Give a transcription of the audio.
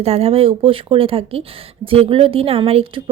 দাদাভাই উপোস করে থাকি, যেগুলো দিন আমার একটু।